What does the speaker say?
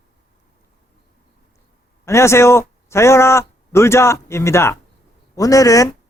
안녕하세요. 자연아 놀자입니다. 오늘은